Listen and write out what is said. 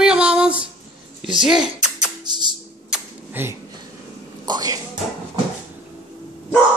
Here, mamas. You see? Hey, go get it.